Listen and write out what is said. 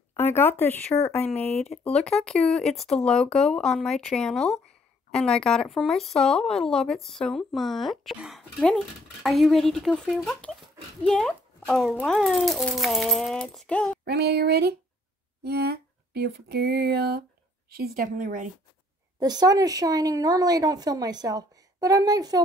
I got this shirt I made. Look how cute. It's the logo on my channel. And I got it for myself. I love it so much. Remy, are you ready to go for your walkie? Yeah? Alright, let's go. Remy, are you ready? Yeah. Beautiful girl. She's definitely ready. The sun is shining. Normally I don't film myself, but I might film.